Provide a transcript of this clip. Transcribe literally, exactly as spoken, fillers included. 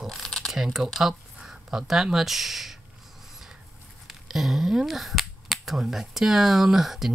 Can go up about that much. And coming back down. The